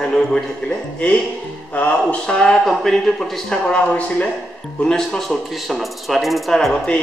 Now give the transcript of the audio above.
লৈ গৈ থাকিলে। এই উষা কোম্পানীটো প্ৰতিষ্ঠা কৰা হৈছিলে 1934 চনত, স্বাধীনতাৰ আগতেই।